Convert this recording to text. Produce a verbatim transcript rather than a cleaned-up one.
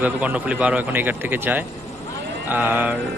এভাবে কর্ণফুলী বারো এখন এই ঘাট থেকে যায়। আর।